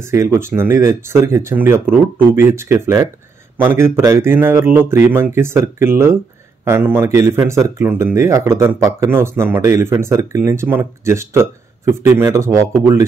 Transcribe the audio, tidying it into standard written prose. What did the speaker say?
సేల్కి వచ్చిందండి. ఇది వచ్చేసరికి HMDA approved 2 BHK flat. మనకి ఇది ప్రగతి నగర్లో 3 monkeys circle and మనకి ఎలిఫెంట్ సర్కిల్ ఉంటుంది. అక్కడ దాని పక్కనే వస్తుంది అనమాట. ఎలిఫెంట్ సర్కిల్ నుంచి మనకి just 50 meters walkable.